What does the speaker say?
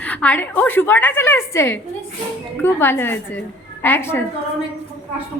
আরে ও সুপর্ণা চলে এসছে, খুব ভালো হয়েছে একসাথে।